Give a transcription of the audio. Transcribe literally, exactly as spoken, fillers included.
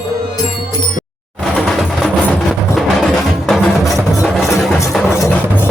(no speech)